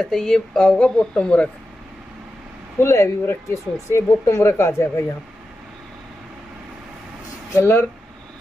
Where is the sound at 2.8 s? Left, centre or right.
Left.